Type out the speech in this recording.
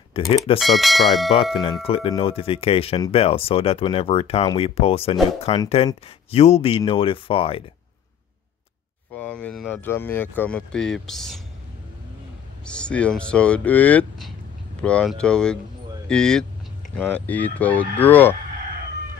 To hit the subscribe button and click the notification bell so that whenever time we post a new content, you'll be notified. Farming in Jamaica, my peeps. Same so we do it. Plant what we eat and eat what we grow.